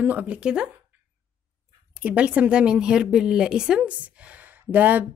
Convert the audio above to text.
عنه قبل كده. البلسم ده من Herbal Essences ده.